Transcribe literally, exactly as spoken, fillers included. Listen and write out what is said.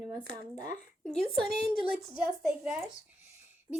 Masamda. Bugün Sonny Angel açacağız tekrar. Bir